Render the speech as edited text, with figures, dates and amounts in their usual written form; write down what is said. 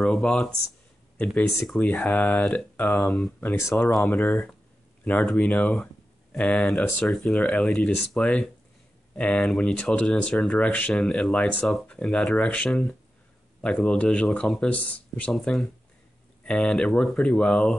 Robots. It basically had an accelerometer, an Arduino, and a circular LED display. And when you tilt it in a certain direction, it lights up in that direction, like a little digital compass or something. And it worked pretty well.